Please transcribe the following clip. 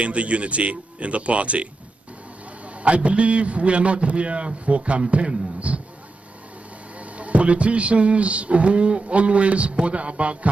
The unity in the party. I believe we are not here for campaigns. Politicians who always bother about